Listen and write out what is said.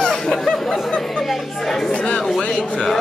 Is that a waiter?